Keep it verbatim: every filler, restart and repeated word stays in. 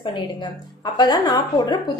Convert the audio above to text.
பண்ணிடுங்க. அப்பதான் நான் போடுற புது